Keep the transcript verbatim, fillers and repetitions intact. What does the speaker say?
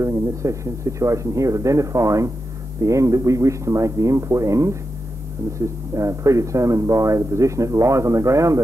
Doing in this section situation here is identifying the end that we wish to make the input end, and this is uh, predetermined by the position it lies on the ground.